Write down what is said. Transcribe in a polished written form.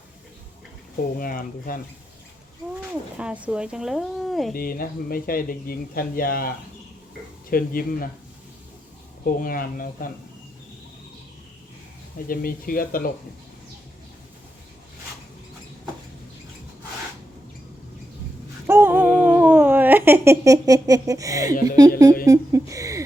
โพงามทุกท่าน โอ้ทาสวยจังเลย ดีนะ ไม่ใช่เด็กหญิงธัญญา เชิญยิ้มนะ โพงามนะทุกท่านอาจจะมีเชื้อตลก โอ้ย เอออย่าเลยอย่าเลย